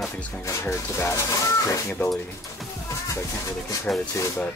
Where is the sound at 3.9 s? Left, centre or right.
Centre.